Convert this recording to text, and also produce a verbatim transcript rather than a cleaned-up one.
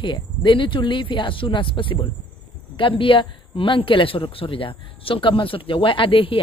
Here. They need to leave here as soon as possible. Gambia mankele soto soto jang. Sonka man soto jang. Why are they here?